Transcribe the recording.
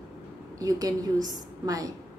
You can use my.